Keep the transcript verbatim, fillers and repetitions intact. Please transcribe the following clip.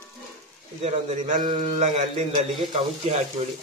ಇದರೊಂದರಿ ಮೆಲ್ಲಂಗೆ ಅಲ್ಲಿಂದ ಅಲ್ಲಿಗೆ ಕವುಚಿ ಹಾಕಿ.